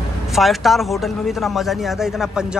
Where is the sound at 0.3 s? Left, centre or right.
Centre.